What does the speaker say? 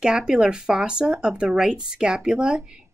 Scapular fossa of the right scapula.